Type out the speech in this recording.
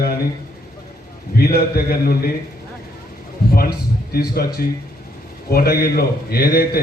కానీ వీళ్ళ దగ్గర నుండి ఫండ్స్ తీసుకొచ్చి కోటగిరిలో ఏదైతే